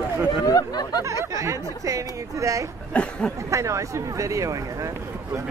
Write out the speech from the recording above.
Entertaining you today. I know, I should be videoing it, huh?